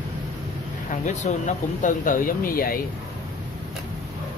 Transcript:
Thằng Vitsun nó cũng tương tự giống như vậy.